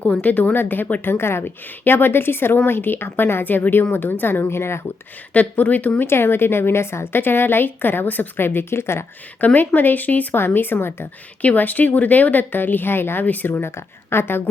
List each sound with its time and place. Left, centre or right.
0.0 s a woman's voice: left
1.0 s a woman's voice: left
5.3 s a woman's voice: left
6.1 s a woman's voice: left
9.4 s a woman's voice: left
11.4 s a woman's voice: left
13.5 s a woman's voice: left